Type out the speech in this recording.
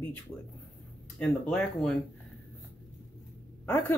Beechwood. And the black one, I could